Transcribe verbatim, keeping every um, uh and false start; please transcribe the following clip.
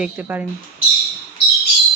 দেখতে পারেন।